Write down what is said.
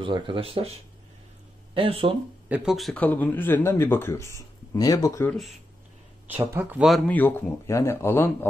Arkadaşlar. En son epoksi kalıbının üzerinden bir bakıyoruz. Neye bakıyoruz? Çapak var mı yok mu? Yani alan.